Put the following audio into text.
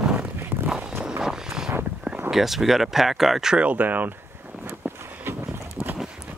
Guess we gotta pack our trail down.